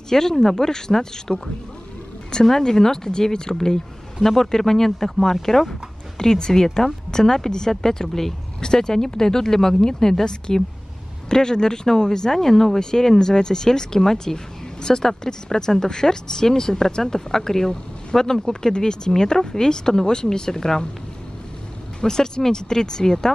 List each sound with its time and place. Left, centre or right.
0.1 s speech: centre
2.4 s speech: centre
8.5 s speech: left
22.0 s speech: left